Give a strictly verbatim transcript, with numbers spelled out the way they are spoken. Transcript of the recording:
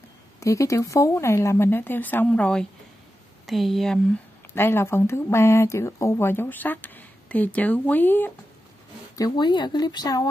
Thì cái chữ phú này là mình đã thêu xong rồi. Thì đây là phần thứ ba, chữ U và dấu sắc. Thì chữ quý, chữ quý ở cái clip sau.